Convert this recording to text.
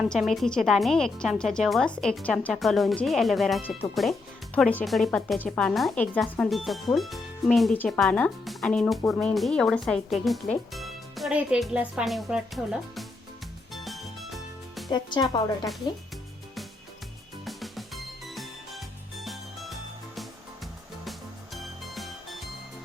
चमचा मेथीचे दाणे, 1 चमचा जवस, 1 चमचा कलोंजी, ॲलोवेराचे तुकडे, थोडेसे कढीपत्त्याचे पानं, एक जास्वंदीचं फूल, मेहंदीचे पानं आणि नुपूर मेहंदी एवढं साहित्य घेतले. कढईत 1 ग्लास पाणी उकळत ठेवलं, त्यात चहा पावडर टाकली.